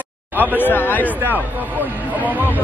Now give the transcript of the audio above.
Officer iced out.